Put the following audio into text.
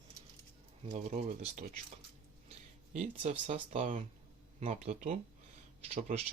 Лавровий листочок. І це все ставимо на плиту, щоб розчинити.